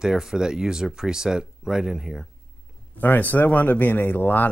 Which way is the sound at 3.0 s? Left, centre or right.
Left.